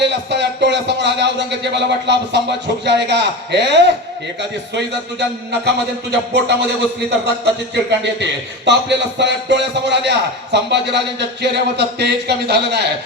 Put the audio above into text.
सळ्या डोळ्यासमोर आल्या. औरंगजेबाला वाटलं, अब संभा झुक जाएगा. एखादी सुई जर तुझ्या नखामध्ये, तुझ्या बोटामध्ये घुसली तर रक्ताची चिळकांडी येते. तापलेल्या सळ्या डोळ्यासमोर आल्या. संभाजीराजांच्या चेहऱ्यावरचा तेज कमी झालं नाही.